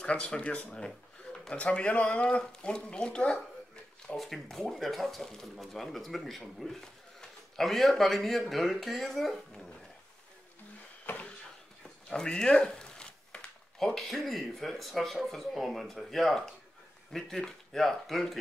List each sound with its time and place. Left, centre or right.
0.0 s speech: left
4.2 s speech: centre
11.8 s a sound: centre
13.7 s speech: centre